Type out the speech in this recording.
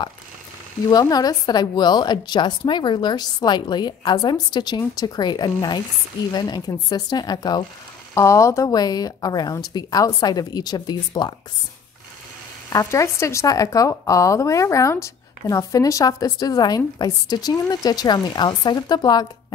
You will notice that I will adjust my ruler slightly as I'm stitching to create a nice, even, and consistent echo all the way around the outside of each of these blocks. After I've stitched that echo all the way around, then I'll finish off this design by stitching in the ditch around the outside of the block.